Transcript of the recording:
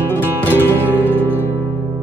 (no speech)